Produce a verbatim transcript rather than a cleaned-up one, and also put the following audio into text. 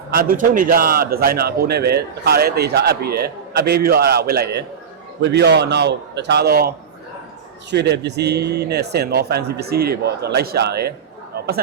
အာသူချုပ်နေကျဒီဇိုင်နာအကိုနဲ့ပဲတခါတည်းသေချာအပ်ပေးတယ်အပ်ပေးပြီးတော့အဲ့ဒါဝတ်လိုက်တယ်ဝတ်ပြီးတော့နောက်တခြားသောရွှေထည်ပစ္စည်းနဲ့ဆင်သော fancy ပစ္စည်းတွေပေါ့ကျွန်တော်လိုက်ရှာတယ်။ ပိုက်ဆံ။